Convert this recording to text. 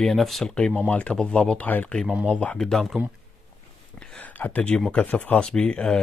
نفس القيمة مالته بالضبط، هاي القيمة موضحة قدامكم، حتى أجيب مكثف خاص بي.